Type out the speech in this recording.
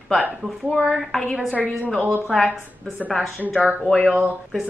But before I even started using the Olaplex, the Sebastian Dark Oil, this